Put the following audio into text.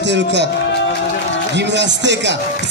Tylko gimnastyka.